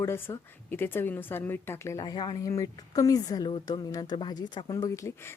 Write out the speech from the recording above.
थोडंसं इथे चवीनुसार मीठ टाकलेलं आहे आणि हे मीठ कमीच झालं होतं. मी नंतर भाजी चाकून बघितली.